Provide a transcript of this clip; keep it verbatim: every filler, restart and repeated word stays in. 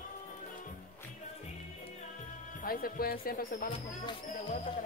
Ahí se pueden siempre observar las de vuelta.